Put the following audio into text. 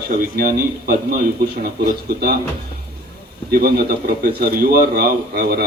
ವಿಜ್ಞಾನಿ, ಪದ್ಮ ವಿಭೂಷಣ ಪುರಸ್ಕೃತ ದಿವಂಗತ professor you are Rao ರವರ.